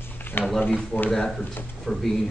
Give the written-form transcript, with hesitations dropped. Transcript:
And I love you for that, for being